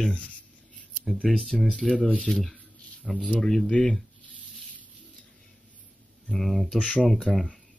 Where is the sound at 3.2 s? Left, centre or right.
Left.